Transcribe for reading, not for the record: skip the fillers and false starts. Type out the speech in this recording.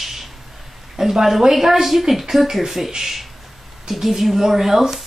And by the way, guys, you could cook your fish to give you more health.